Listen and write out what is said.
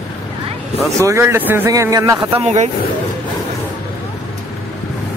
और social distancing इनके अंदर ख़त्म हो गई।